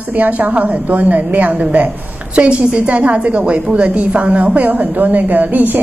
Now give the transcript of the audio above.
是不是要消耗很多能量，对不对？所以其实在它这个尾部的地方呢，会有很多那个粒线。